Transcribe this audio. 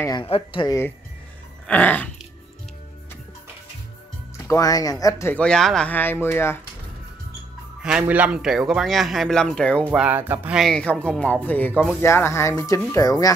2000X thì có 2000X thì có giá là 25 triệu các bác nhé, 25 triệu. Và cặp 2001 thì có mức giá là 29 triệu nha.